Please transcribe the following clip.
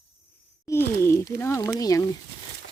นี่พี่น้องเบิ่งอีหยังนี่